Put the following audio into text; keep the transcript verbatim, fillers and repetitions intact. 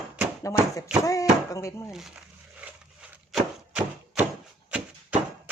หน่อไม้แซ่บๆกลางเว้นมื้อนี้